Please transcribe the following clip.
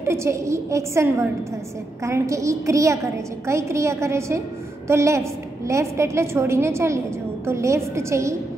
છે એ action word થશે, કારણ કે એ ક્રિયા કરે છે. કઈ ક્રિયા કરે છે? તો લેફ્ટ. લેફ્ટ એટલે છોડીને ચાલ્યા જવું. તો લેફ્ટ છે એ.